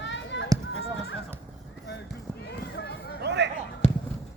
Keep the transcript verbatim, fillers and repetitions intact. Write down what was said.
됐어 됐어 됐어.